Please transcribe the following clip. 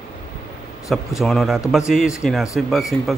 सब कुछ ऑन हो रहा है। तो बस यही स्क्रीन है, सिर्फ बस सिंपल।